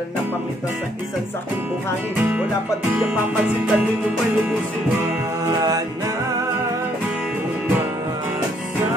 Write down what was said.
Na paminta sa isang sakong buhangin. Wala pa di niya papansin, kanino may lubusin. Na umasa.